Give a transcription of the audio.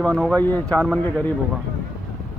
होगा ये 4 मन के करीब होगा।